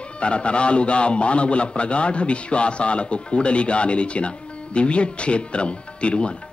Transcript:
తరతరాలుగా మానవుల ప్రగాఢ విశ్వాసాలకు కూడలిగా నిలిచిన దివ్యక్షేత్రం తిరుమల.